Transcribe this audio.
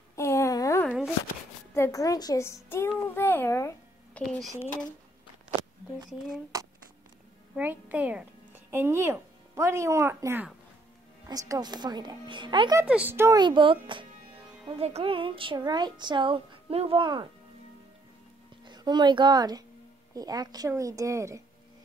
And the Grinch is still there. Can you see him? Can you see him? Right there. And you, what do you want now? Let's go find it. I got the storybook of the Grinch, right? So move on. Oh my God, he actually did.